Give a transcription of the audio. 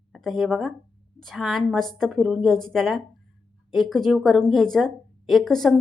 आता हे बघा, छान मस्त फिरून घ्यायचं, त्याला एकजीव करून घ्यायचं, एकसंघ.